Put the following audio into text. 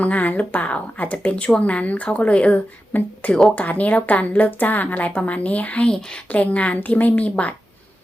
งานหรือเปล่า อาจจะเป็นช่วงนั้นเขาก็เลยเออ มันถือโอกาสนี้แล้วกันเลิกจ้างอะไรประมาณนี้ให้แรงงานที่ไม่มีบัตร